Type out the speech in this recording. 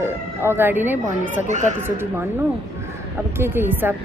अगाडि नै भनिसकेँ, कतिचोटि भन्नु। अब के के हिसाब।